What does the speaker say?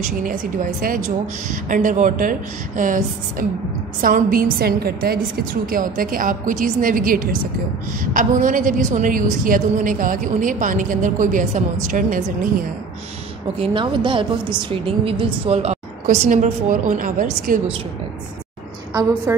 Machine ऐसी device है जो under water sound beam send करता है, जिसके थ्रू क्या होता है कि आप कोई चीज़ नेविगेट कर सके हो। अब उन्होंने जब ये सोनर यूज़ किया तो उन्होंने कहा कि उन्हें पानी के अंदर कोई भी ऐसा मॉन्स्टर नज़र नहीं आया। Okay, now with the help of this reading we will solve question number 4 on our skill booster box. Our first